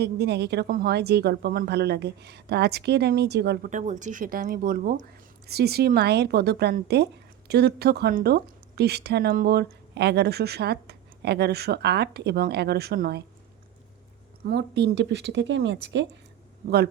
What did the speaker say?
একদিন এক এক রকম হয় যেই গল্প আমার ভালো লাগে। তো আজকের আমি যে গল্পটা বলছি সেটা আমি বলবো শ্রী শ্রী মায়ের পদপ্রান্তে, চতুর্থ খণ্ড, পৃষ্ঠা নম্বর 1107, 1108 এবং 1109। মোট তিনটে পৃষ্ঠা থেকে আমি আজকে গল্প।